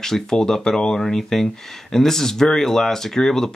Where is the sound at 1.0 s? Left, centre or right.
Centre.